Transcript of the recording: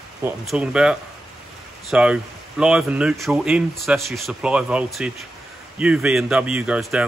What I'm talking about. So live and neutral in, so that's your supply voltage. U, V and W goes down.